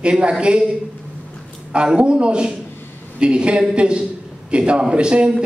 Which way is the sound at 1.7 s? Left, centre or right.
Centre.